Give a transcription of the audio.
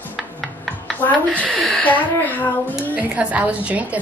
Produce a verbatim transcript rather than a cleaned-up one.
Why would you get fatter, Howie? Because I was drinking.